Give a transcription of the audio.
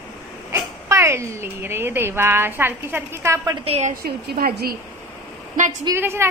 ए, पडली रे देवा. सारखी सारखी का पडते या शिवची भाजी? नाचवी कशी.